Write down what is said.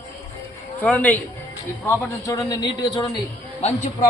చూడండి, ఈ ప్రాపర్టీని చూడండి, నీట్గా చూడండి, మంచి.